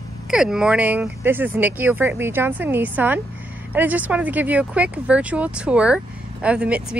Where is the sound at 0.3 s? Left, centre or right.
Centre.